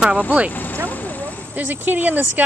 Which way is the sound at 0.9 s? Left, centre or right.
Left.